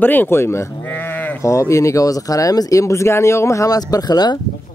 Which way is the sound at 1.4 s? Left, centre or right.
Left.